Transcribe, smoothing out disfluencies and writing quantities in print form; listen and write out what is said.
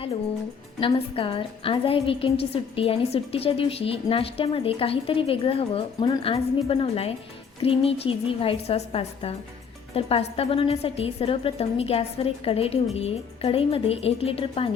Hello, नमस्कार. आज आहे विकेंडची सुट्टी आणि सुट्टीच्या दिवशी नाश्त्यामध्ये काहीतरी वेगळं हवं म्हणून आज मी बनवला आहे creamy cheesy white sauce pasta. तर पास्ता बनवण्यासाठी सर्वप्रथम मी गॅसवर एक कढई ठेवली आहे. कढईमध्ये 1 लिटर पाणी.